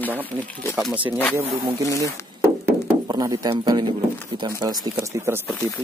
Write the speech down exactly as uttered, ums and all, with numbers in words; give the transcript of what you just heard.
Banget nih untuk kap mesinnya, dia mungkin ini pernah ditempel ini bro, ditempel stiker-stiker seperti itu.